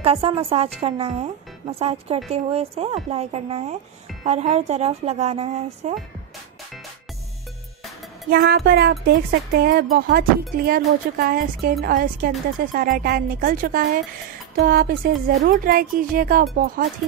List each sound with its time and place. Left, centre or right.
0.0 s a woman's voice: right
8.3 s speech: right